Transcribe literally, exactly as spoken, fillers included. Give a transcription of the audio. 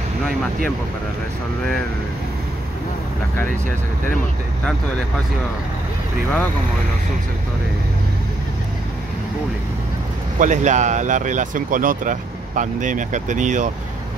No hay más tiempo para resolver las carencias que tenemos, tanto del espacio privado como de los subsectores públicos. ¿Cuál es la, la relación con otras pandemias que ha tenido?